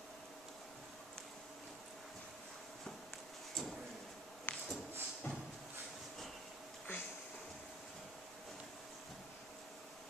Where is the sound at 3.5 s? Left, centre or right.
Centre.